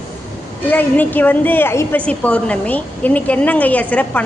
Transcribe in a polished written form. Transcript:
ஐயா, இன்னைக்கு வந்து ஐப்பசி பௌர்ணமி. இன்னைக்கு என்னங்க ஐயா சிறப்பான?